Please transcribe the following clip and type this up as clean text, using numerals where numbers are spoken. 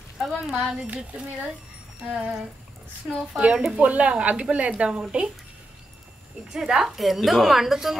అమ్మమ్మ, నీ జుట్టు మీద స్నో. ఏమంటే పుల్ల అగ్గిపుల్ల వేద్దాం ఒకటి ఇచ్చేదా? ఎందుకు మండుతుంది?